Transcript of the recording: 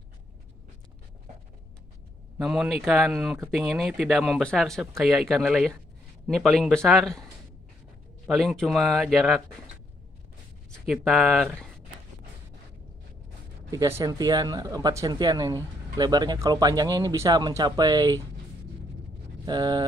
Namun ikan keting ini tidak membesar kayak ikan lele ya. Ini paling besar, paling cuma jarak sekitar 3 sentian, 4 sentian ini lebarnya. Kalau panjangnya ini bisa mencapai